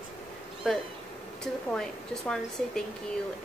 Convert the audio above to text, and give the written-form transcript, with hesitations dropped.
But to the point, just wanted to say thank you.